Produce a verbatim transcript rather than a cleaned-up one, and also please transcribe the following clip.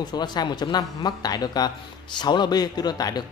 Số là size một chấm năm, max tải được sáu lờ bê, tương đương tải được.